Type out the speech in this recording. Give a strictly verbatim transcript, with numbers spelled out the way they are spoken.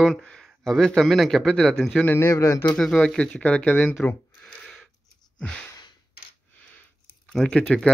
A veces también aunque apriete la tensión enhebra, entonces eso hay que checar aquí adentro. Hay que checar.